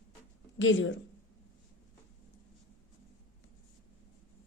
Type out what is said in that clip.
geliyorum.